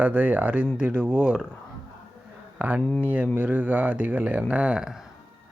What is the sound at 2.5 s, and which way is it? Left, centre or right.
Speech, right.